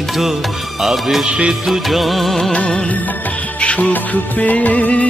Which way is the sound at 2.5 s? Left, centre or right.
Left.